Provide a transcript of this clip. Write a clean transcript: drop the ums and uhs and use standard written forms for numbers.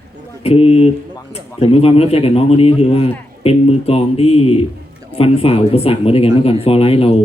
คือ ผมมีความประทับใจกับน้องคนนี้คือว่าเป็นมือกลองที่ฟันฝ่าอุปสรรคมาด้วยกันเมื่อก่อนฟอร์ไลท์เรา